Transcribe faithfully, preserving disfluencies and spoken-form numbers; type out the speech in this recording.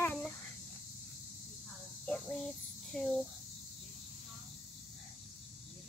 Then it leads to.